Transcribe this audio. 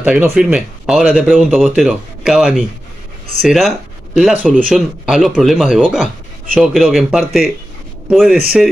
Hasta que no firme. Ahora te pregunto, Bostero, Cavani, ¿será la solución a los problemas de Boca? Yo creo que en parte puede ser.